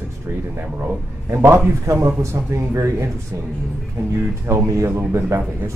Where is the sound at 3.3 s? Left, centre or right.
Right.